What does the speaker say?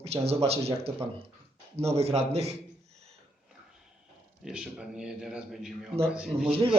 Chciałem zobaczyć, jak to pan nowych radnych. Jeszcze pan nie jeden raz będzie miał okazję No, no możliwe.